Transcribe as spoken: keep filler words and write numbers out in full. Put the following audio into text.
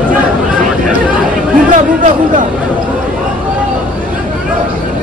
Buka, buka, buka.